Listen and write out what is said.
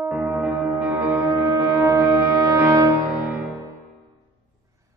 (no speech)